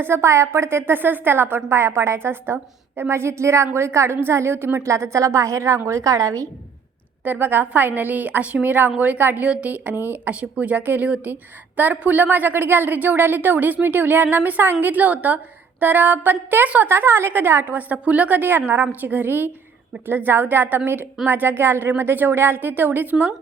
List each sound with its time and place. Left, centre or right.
0.0 s a woman's voice: right
1.7 s a woman's voice: right
3.1 s a woman's voice: right
4.9 s a woman's voice: right
7.3 s a woman's voice: right
17.7 s a woman's voice: right
18.3 s a woman's voice: right